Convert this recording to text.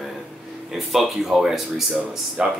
Man. And fuck you hoe ass resellers. Y'all can.